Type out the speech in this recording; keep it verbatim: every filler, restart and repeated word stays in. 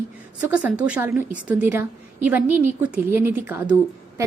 సుఖ సంతోషాలను ఇస్తుందిరా. ఇవన్నీ నీకు తెలియనిది కాదు.